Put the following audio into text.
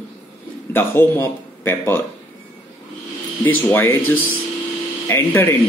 the home of pepper. These voyages ended in